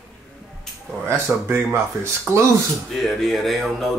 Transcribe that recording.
Oh, that's a Big Mouth exclusive. Yeah, they don't know.